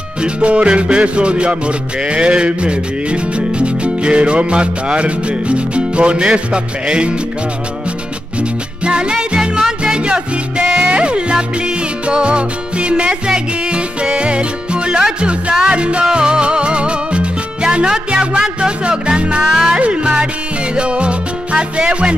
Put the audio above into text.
Y por el beso de amor que me diste, quiero matarte con esta penca. La ley del monte yo sí te la aplico, si me seguís el culo chuzando. Ya no te aguanto, so gran mal marido, hace buen